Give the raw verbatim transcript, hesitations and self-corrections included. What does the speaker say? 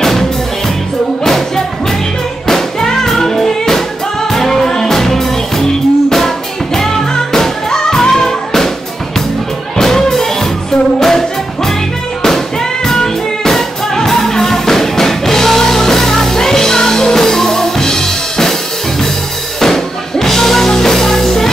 So what you bring me down here for? You got me down on the floor. So what you bring me down here for? If I was a man, I'd make my move. If I was a man, I'd shake.